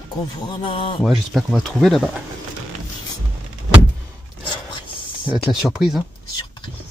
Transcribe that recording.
Conforama. Ouais, j'espère qu'on va trouver là-bas. Surprise. Ça va être la surprise, hein. Surprise.